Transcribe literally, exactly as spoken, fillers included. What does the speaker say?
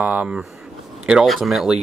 Um, it ultimately